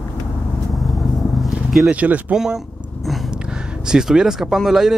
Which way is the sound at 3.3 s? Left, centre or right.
Centre.